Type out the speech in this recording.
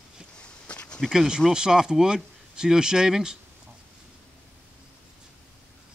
Because it's real soft wood. See those shavings?